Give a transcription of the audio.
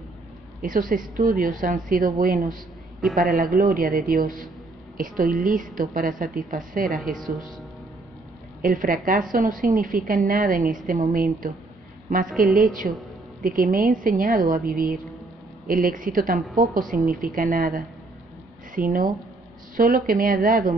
Esos estudios han sido buenos y para la gloria de Dios. Estoy listo para satisfacer a Jesús. El fracaso no significa nada en este momento, más que el hecho de que me he enseñado a vivir. El éxito tampoco significa nada, sino solo que me ha dado